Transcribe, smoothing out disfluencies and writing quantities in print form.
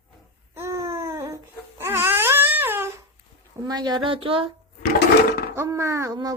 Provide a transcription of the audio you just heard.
엄마 열어줘. 엄마, 엄마.